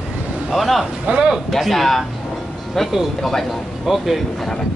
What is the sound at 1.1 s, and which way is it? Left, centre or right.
Speech, right.